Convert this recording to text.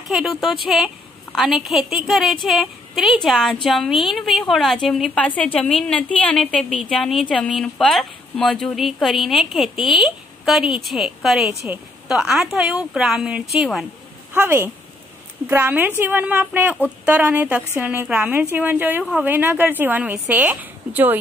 ખેડૂતો છે અને ખેતી કરે છે. ત્રીજા જમીન વિહોણા, જેમની પાસે જમીન નથી અને તે બીજાની જમીન પર મજૂરી કરીને ખેતી કરે છે. તો આ થયું ગ્રામીણ જીવન. હવે ગ્રામીણ જીવનમાં આપણે ઉત્તર અને દક્ષિણની ગ્રામીણ જીવન જોયું. હવે નગર જીવન વિશે જોઈએ.